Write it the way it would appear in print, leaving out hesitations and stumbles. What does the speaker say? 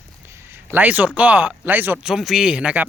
ไลฟ์สดก็ไลฟ์สดชมฟรีนะครับ